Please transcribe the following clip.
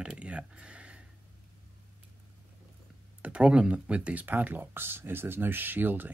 It yet. The problem with these padlocks is there's no shielding.